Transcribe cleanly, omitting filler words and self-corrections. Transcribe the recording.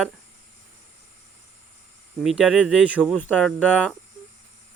মিটারে যেই সবুজ তারটা।